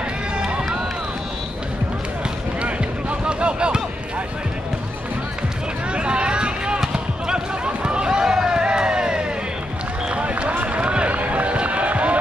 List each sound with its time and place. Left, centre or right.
2.6 s music: right
5.9 s run: right
10.1 s run: right